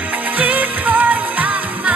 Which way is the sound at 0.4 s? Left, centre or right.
Right.